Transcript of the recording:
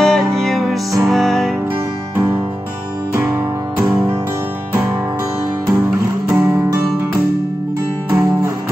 At your side.